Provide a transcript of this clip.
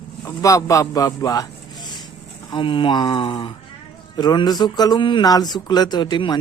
అబ్బా అబ్బా అబ్బా అబ్బా అమ్మా, 2 సుక్కలు 4 సుక్కలతోటి.